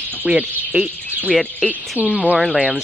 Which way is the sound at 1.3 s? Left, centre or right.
Centre.